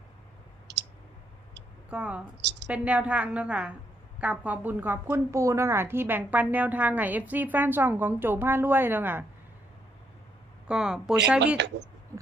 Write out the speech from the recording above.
ก็เป็นแนวทางเนาะค่ะ กราบขอบบุญขอบคุณปู่เนาะค่ะ ที่แบ่งปันแนวทางให้ FC แฟนช่องของโจพารวยเนาะค่ะ ก็โปรดใช้วิ